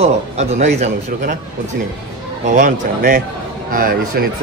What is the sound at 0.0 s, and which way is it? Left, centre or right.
Speech, centre.